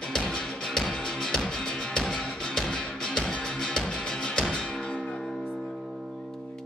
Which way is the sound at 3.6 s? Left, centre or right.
Centre.